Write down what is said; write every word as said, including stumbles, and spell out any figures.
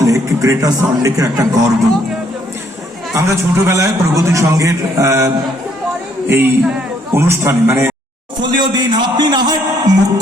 Lake, greater সল্টলেকের একটা গর্ব। আমরা ছোটবেলায় প্রগতি সংঘের আহ, এই অনুষ্ঠানে, মানে ফলীয় দিন, আপনি না হয়।